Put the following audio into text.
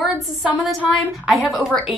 Some of the time. I have over